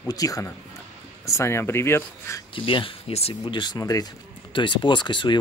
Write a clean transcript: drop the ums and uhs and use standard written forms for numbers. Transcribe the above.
У Тихона. Саня, привет тебе, если будешь смотреть. То есть плоскость у